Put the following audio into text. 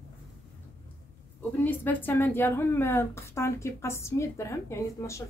وبالنسبة للثمن ديالهم القفطان كيبقى 600 درهم، يعني 12.